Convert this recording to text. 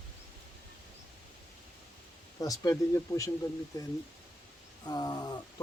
Tapos pwede niyo po siyang gamitin.